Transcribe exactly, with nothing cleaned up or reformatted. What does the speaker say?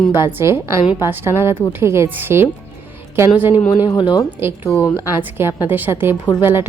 বাজে, আমি পাঁচটা নাগাদ উঠে গেছি। কেন জানি মনে হলো একটু আজকে আপনাদের সাথে ভোরবেলাটা।